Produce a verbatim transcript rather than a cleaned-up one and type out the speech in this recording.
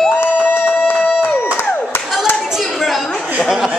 I love you too, bro.